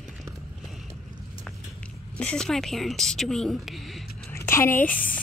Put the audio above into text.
This is my parents doing tennis.